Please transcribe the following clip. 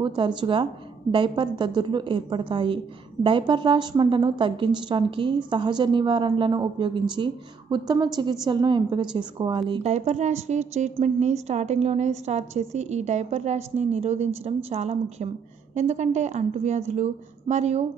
తరచుగా డైపర్ దద్దుర్లు ఏర్పడతాయి. డైపర్ రాష్ మంటను తగ్గించడానికి సహజ నివారణలను ఉపయోగించి ఉత్తమ చికిత్సలను ఎంపిక చేసుకోవాలి. డైపర్ ర్యాష్కి ట్రీట్మెంట్ని స్టార్టింగ్లోనే స్టార్ట్ చేసి ఈ డైపర్ ర్యాష్ని నిరోధించడం చాలా ముఖ్యం. ఎందుకంటే అంటువ్యాధులు మరియు